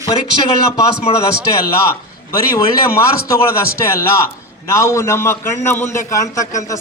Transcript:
ಪರೀಕ್ಷೆಗಳನ್ನ pass ಮಾಡೋದಷ್ಟೇ ಅಲ್ಲ, ಬರೀ ಒಳ್ಳೆ ಮಾರ್ಕ್ಸ್ ತಗೊಳ್ಳೋದಷ್ಟೇ ಅಲ್ಲ, ನಾವು ನಮ್ಮ ಕಣ್ಣ ಮುಂದೆ ಕಾಣ್ತಕ್ಕಂಥ.